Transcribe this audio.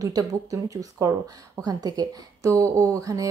দুইটা বুক তুমি চুজ করো ওখান থেকে। তো ও ওখানে।